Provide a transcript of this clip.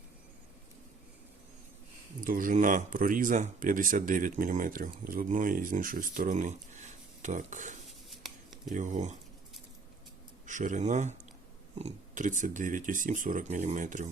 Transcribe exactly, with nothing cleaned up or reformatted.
Довжина проріза п'ятдесят дев'ять міліметрів з одної і з іншої сторони. Так, його ширина тридцять дев'ять і сім сорок міліметрів.